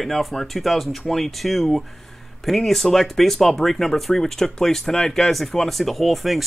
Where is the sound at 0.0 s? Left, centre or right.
Centre.